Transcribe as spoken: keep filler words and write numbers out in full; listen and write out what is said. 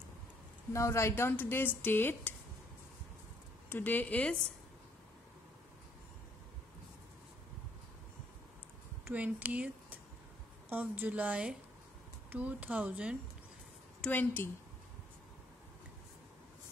Now write down today's date. Today is twentieth of July two thousand twenty.